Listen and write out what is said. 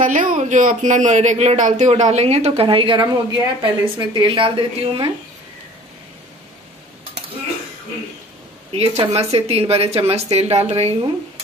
मसाले वो जो अपना रेगुलर डालते हो डालेंगे। तो कढ़ाई गर्म हो गया है, पहले इसमें तेल डाल देती हूँ मैं। ये चम्मच से 3 बड़े चम्मच तेल डाल रही हूँ।